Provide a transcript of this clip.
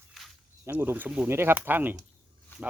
ยังอุดมสมบูรณ์อยู่เด้ครับทางนี้